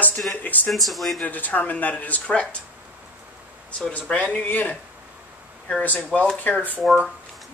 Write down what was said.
Tested it extensively to determine that it is correct. So it is a brand new unit. Here is a well cared for.